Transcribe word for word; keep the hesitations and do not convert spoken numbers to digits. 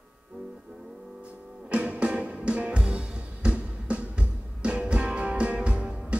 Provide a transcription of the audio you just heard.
(no speech)